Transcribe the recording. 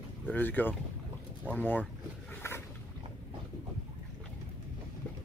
There you go. One more.